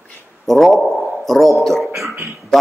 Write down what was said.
Rob Robdir.